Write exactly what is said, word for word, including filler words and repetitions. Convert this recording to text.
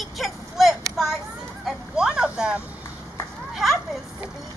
Can flip five seats, and one of them happens to be.